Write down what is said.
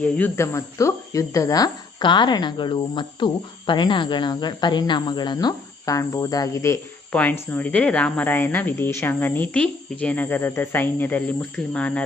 ಯುದ್ಧ ಮತ್ತು ಯುದ್ಧದ ಕಾರಣಗಳು ಮತ್ತು ಪರಿಣಾಮಗಳನ್ನು ಕಾಣಬಹುದಾಗಿದೆ. ಪಾಯಿಂಟ್ಸ್ ನೋಡಿದರೆ, ರಾಮರಾಯನ ವಿದೇಶಾಂಗ ನೀತಿ, ವಿಜಯನಗರದ ಸೈನ್ಯದಲ್ಲಿ ಮುಸ್ಲಿಮಾನರ.